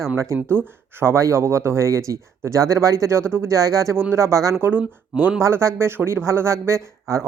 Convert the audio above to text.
আমরা কিন্তু সবাই অবগত হয়ে গেছি। তো যাদের বাড়িতে যতটুকু জায়গা আছে বন্ধুরা বাগান করুন, মন ভালো থাকবে, শরীর ভালো থাকবে। আর।